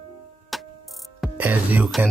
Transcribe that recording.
As you can